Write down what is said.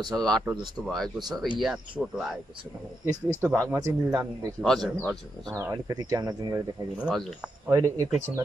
छ, लाटो जस्तो भएको छ र यहाँ चोट लागेको छ। यस्तो भागमा चाहिँ निलडाम देखिएको। हजुर हजुर। अलिकति क्यामेरा जुम गरेर देखाइदिनु। हजुर। अहिले एकैछिनमा।